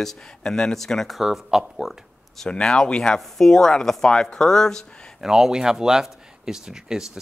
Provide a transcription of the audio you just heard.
And then it's going to curve upward. So now we have 4 out of the 5 curves, and all we have left is to